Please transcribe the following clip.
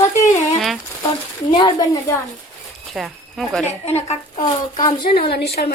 હતી ને તો નેહલબેન ને જવાનું. છે શું કરે? એના કામ છે ને ઓલા નિશાળમાં.